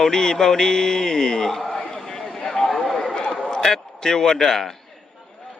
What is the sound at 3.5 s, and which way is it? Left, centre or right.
A man's voice, centre.